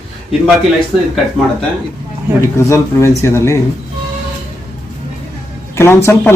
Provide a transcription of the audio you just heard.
ಇನ್ ಬಾಕಿ ಲೈಟ್ಸ್ ಇದು ಕಟ್ ಮಾಡುತ್ತೆ. ನೋಡಿ, ಕ್ರಿಸಲ್ ಪ್ರಿವೆನ್ಸಿಯಾದಲ್ಲಿ ಕೆಲವೊಂದು ಸ್ವಲ್ಪ.